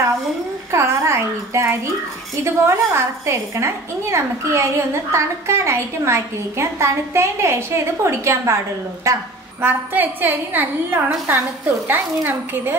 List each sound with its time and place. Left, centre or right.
0.7 s a sound: right
2.3 s a woman's voice: right
9.6 s a woman's voice: right